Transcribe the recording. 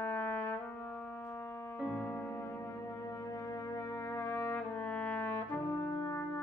(no speech)